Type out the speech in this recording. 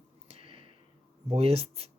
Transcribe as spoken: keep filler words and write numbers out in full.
Bo jest.